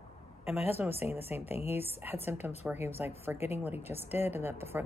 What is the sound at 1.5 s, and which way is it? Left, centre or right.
Speech, centre.